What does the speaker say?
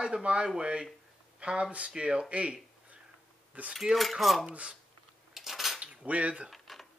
The MyWay Palm Scale 8, the scale comes with